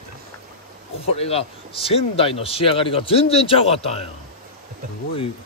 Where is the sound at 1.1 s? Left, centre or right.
Centre.